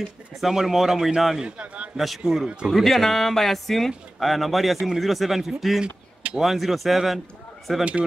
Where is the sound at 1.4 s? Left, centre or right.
Right.